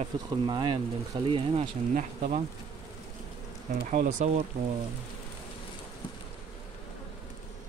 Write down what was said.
تدخل معايا الخلية هنا عشان النحل طبعا. أنا بحاول أصور.